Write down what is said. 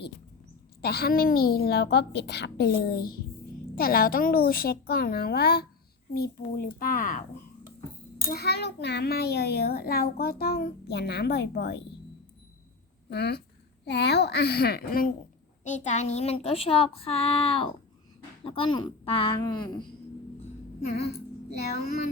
ปิด แต่ถ้าไม่มีเราก็ปิดทับไปเลย แต่เราต้องดูเช็คก่อนนะว่ามีปูหรือเปล่า และถ้าลูกน้ำมาเยอะๆ เราก็ต้องเปลี่ยนน้ำบ่อยๆ นะ แล้วอาหารมันในจานนี้มันก็ชอบข้าว แล้วก็ขนมปัง นะ แล้วมัน